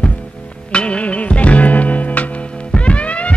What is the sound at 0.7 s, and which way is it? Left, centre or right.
Music, left.